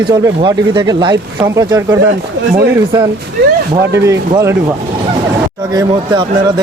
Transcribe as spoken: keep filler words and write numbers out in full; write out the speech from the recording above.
চলবে ভুয়া টিভি থেকে লাইভ সম্প্রচার করবেন মনির হোসেন, ভুয়া টিভি, গোয়ালডুবা। এই মুহূর্তে আপনারা।